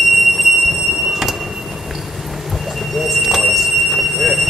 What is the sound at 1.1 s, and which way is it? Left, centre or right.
Train, centre.